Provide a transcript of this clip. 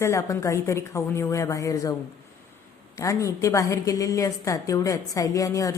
चल आपण काहीतरी खाऊन येऊया बाहेर जाऊन. आणि ते बाहेर गेलेले असतात. तेवढ्यात सायली आणि